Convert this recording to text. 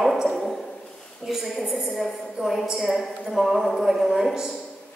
And usually consisted of going to the mall and going to lunch.